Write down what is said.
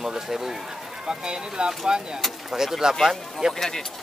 15.000. Pakai ini 8 ya. Pakai itu 8. Yep.